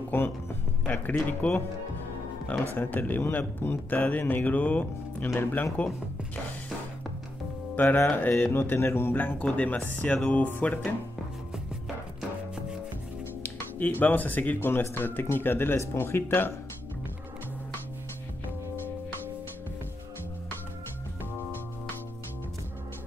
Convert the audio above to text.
Con acrílico vamos a meterle una punta de negro en el blanco para no tener un blanco demasiado fuerte. Y vamos a seguir con nuestra técnica de la esponjita.